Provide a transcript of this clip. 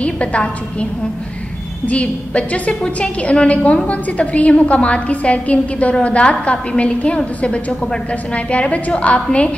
बता चुकी हूँ। जी, बच्चों से पूछें कि उन्होंने कौन कौन सी तफरीही मुकामात की सैर की, इनकी दो रुदाद कापी में लिखें और दूसरे बच्चों को पढ़कर सुनाएं। प्यारे बच्चों, आपने।